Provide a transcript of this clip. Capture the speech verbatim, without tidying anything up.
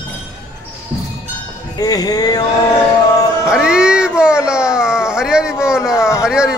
Hari ବୋଲ, ହରି ହରି ବୋଲ, ହରି ହରି।